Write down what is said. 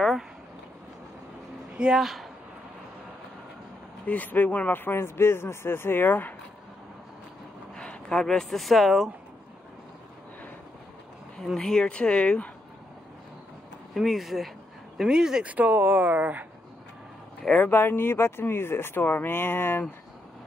Yeah. It used to be one of my friend's businesses here. God rest his soul. And here too. The music store. Everybody knew about the music store, man.